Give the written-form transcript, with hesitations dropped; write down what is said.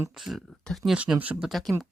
Technicznym, przy takim.